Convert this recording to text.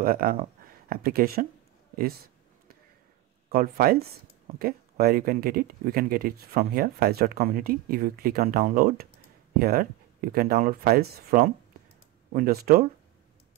Application is called Files. Okay, where you can get it? You can get it from here, files.community. If you click on download here, you can download files from Windows Store.